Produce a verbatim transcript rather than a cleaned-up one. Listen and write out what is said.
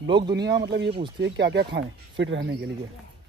लोग दुनिया मतलब ये पूछती है क्या क्या खाएं फिट रहने के लिए।